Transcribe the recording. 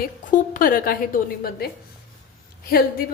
खूप फरक आहे दोन्हीमध्ये. हेल्दी.